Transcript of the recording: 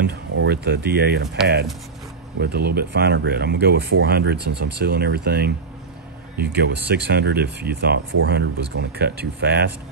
Or with the DA and a pad with a little bit finer grit. I'm gonna go with 400 since I'm sealing everything. You could go with 600 if you thought 400 was gonna cut too fast.